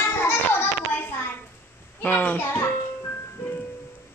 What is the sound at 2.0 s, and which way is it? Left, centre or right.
Speech, left.